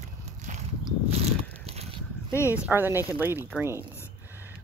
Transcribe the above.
These are the Naked Lady greens.